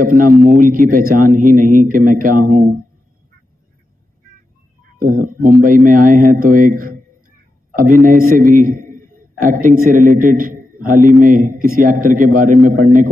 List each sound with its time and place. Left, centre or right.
0.0 s a man's voice: right
4.9 s a man's voice: right